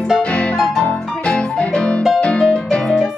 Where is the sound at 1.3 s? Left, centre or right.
Left.